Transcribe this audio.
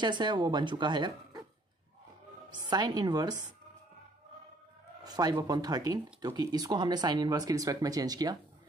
है वो बन चुका है sine inverse 5/13, क्योंकि इसको हमने साइन इनवर्स के रिस्पेक्ट में चेंज किया।